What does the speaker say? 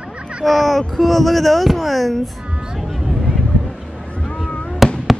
Oh, cool. Look at those ones.